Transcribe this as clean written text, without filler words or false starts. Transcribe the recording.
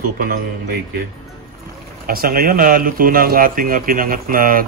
Pa ng maigi. Asa ngayon, luto na ang ating pinangat na.